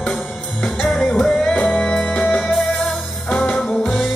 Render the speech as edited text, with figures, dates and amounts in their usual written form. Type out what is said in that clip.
Anywhere I'm away.